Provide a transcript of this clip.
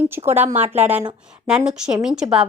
కూడా మాట్లాడాను. నన్ను క్షమించు బావ.